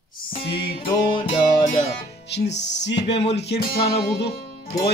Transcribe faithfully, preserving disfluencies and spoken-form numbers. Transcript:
Si, do, la, la. Şimdi si bemol ikiye bir tane vurduk. Do.